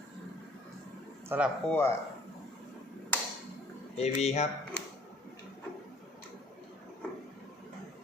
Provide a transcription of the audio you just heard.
สลับขั้ว AB ครับ